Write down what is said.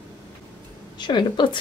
Şöyle batırıyorum.